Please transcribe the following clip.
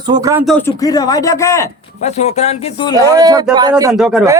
છોકરાને તો સુખી રવાય દે કે. બસ છોકરાને કીધું એ, જતો રહ્યો ધંધો કરવા.